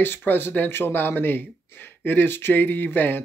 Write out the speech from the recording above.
Presidential nominee. It is J.D. Vance.